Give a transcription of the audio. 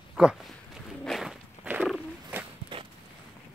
Go.